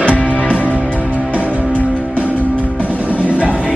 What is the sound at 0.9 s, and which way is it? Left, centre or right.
Music, right.